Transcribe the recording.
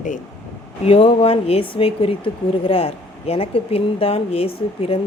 யோவான் இயேசுவை குறித்து கூறுகிறார், எனக்கு பின்தான் இயேசு.